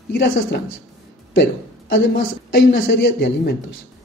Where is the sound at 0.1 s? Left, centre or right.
Left.